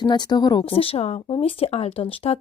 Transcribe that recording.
року. У США, у місті Альтон, штат.